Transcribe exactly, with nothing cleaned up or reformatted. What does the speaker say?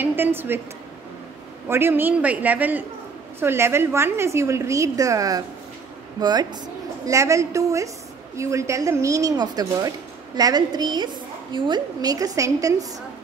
Sentence with. What do you mean by level? So level one is you will read the words. Level two is you will tell the meaning of the word. Level three is you will make a sentence.